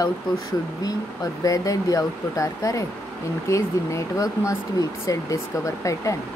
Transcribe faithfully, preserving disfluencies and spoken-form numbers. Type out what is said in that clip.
Output should be or whether the output are correct. In case the network must be itself discover pattern.